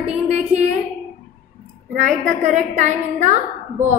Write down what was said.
13 देखिए, write the correct time in the box.